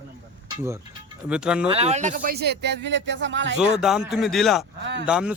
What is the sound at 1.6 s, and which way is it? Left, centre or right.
Speech, right.